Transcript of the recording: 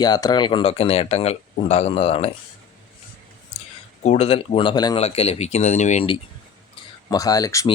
യാത്രകൾ കൊണ്ടൊക്കെ നേട്ടങ്ങൾ ഉണ്ടാകുന്നതാണ്. കൂടുതൽ ഗുണഫലങ്ങളൊക്കെ ലഭിക്കുന്നതിന് വേണ്ടി മഹാലക്ഷ്മി.